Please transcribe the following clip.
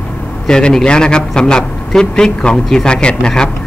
เจอกันอีกแล้วนะครับสำหรับทิป trick ของ GstarCAD นะครับ